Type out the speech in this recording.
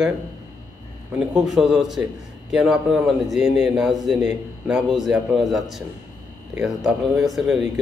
মানে খুব সহজ হচ্ছে। কেন আপনারা মানে জেনে না জেনে না বুঝে আপনারা যাচ্ছেন, ঠিক আছে? তো আপনাদের কাছে একটা।